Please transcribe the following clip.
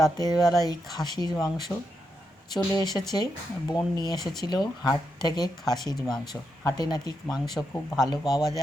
রাতের বেলা এই খাসির মাংস চলে এসেছে, বোন নিয়ে এসেছিল হাট থেকে খাসির মাংস। হাটে নাকি মাংস খুব ভালো পাওয়া যায়।